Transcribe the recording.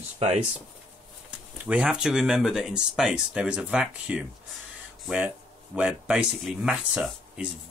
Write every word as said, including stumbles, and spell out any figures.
Space. We have to remember that in space there is a vacuum where, where basically matter is